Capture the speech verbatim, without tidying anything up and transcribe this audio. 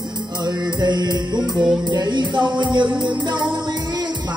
Ừ thì cũng buồn vậy thôi nhưng đâu biết.